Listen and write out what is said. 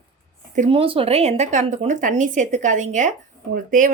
திரும்பவும் சொல்கிறேன், எந்த காரணத்துக்கு கொண்டும் தண்ணி சேர்த்துக்காதீங்க. உங்களுக்கு தேவை.